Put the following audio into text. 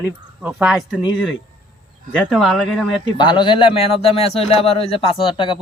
ও prize তো নিজেরই, যত ভালো গেলাম এত। ভালো খেললে man of the match হইলে আবার ওই যে 5000 টাকা।